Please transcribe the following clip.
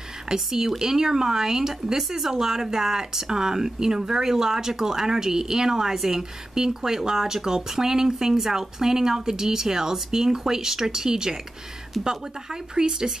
I see you in your mind. This is a lot of that, you know, very logical energy, analyzing, being quite logical, planning things out, planning out the details, being quite strategic. But what the High Priestess